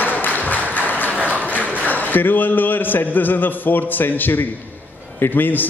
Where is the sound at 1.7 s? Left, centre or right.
Left.